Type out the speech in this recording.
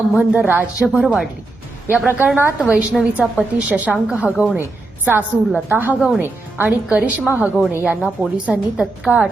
संबंध राज्यभर वाढली. या प्रकरणात वैष्णवीचा पती शशांक हगवणे, सासू लता हगवणे आणि करिश्मा हगवणे यांना पोलिसांनी तत्काळ.